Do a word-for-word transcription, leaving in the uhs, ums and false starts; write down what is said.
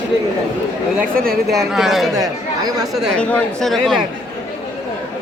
দেখছেন, এই দেন, মাছটা দেন, আগে মাছটা দেন, এই দেন।